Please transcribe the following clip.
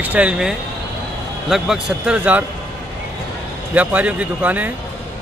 Textile में लगभग 70,000 व्यापारियों की दुकानें।